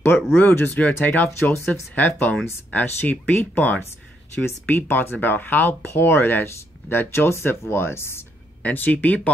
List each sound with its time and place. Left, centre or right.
0.4 s speech: left
4.5 s speech: left
8.6 s speech: left